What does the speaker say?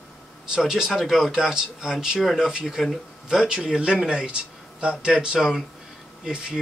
So I just had a go at that, and sure enough you can virtually eliminate that dead zone if